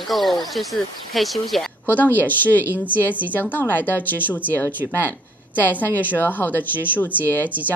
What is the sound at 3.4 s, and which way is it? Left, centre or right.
A woman's voice, left.